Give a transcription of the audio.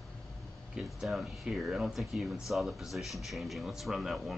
Get it down here. I don't think you even saw the position changing. Let's run that one